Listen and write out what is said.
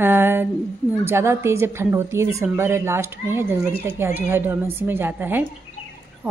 ज़्यादा तेज़ जब ठंड होती है दिसंबर लास्ट में या जनवरी तक यह जो है डोरमेंसी में जाता है।